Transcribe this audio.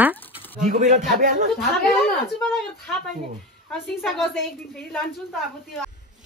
दिएको बेला थाहा पाइहाल्न। थाहा पाइहाल्न, चुप लागेर थाहा पाइने। अब सिङसा गर्दा एक दिन फेरि लान्छु नि त अब त्यो।